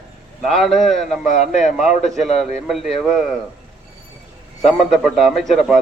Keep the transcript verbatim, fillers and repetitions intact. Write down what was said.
நானும் நம்ம அண்ணன் மாவட்ட செயலாளர் எம்எல்ஏவும் சம்பந்தப்பட்ட அமைச்சரை பார்த்து.